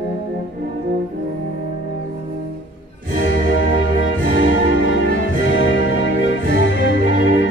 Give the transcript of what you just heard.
(no speech)